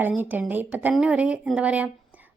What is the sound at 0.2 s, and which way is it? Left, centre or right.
Speech, right.